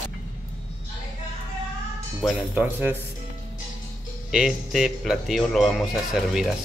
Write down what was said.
Bueno, entonces este platillo lo vamos a servir así.